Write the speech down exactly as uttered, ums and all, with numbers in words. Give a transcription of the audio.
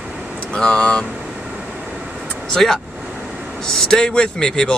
Um, so yeah, stay with me, people.